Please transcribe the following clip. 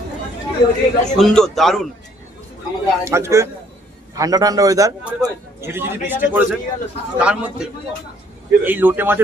সুন্দর, দারুণ। আজকে ঠান্ডা ঠান্ডা ওয়েদার, ঝিরিঝিরি বৃষ্টি পড়েছে, তার মধ্যে এই লোটে মাছের।